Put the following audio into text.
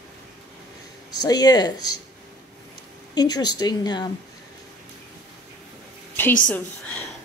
So yes, interesting piece of